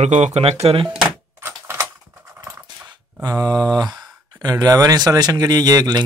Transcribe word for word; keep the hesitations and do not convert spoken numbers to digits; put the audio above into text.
को कनेक्ट करें। Driver installation के लिए ये एक लिंक।